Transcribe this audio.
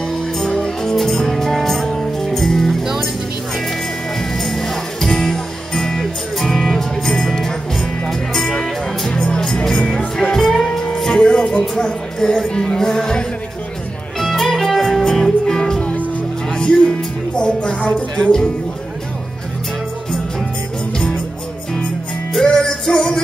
I'm going in Dimitri. 12 o'clock at night, you walk out the door. Early told me.